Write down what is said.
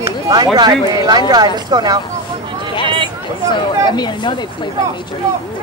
Line drive, line drive. Let's go now. Yes. So, I mean, I know they play by major league rules.